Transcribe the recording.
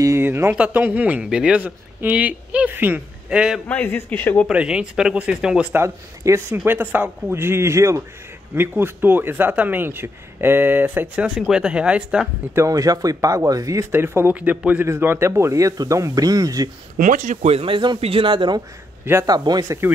E não tá tão ruim, beleza? E, enfim, é mais isso que chegou pra gente. Espero que vocês tenham gostado. Esse 50 saco de gelo me custou exatamente R$ 750, tá? Então já foi pago à vista. Ele falou que depois eles dão até boleto, dão um brinde, um monte de coisa. Mas eu não pedi nada não. Já tá bom isso aqui.